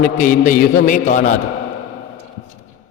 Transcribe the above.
இந்த யுகமே காணாது.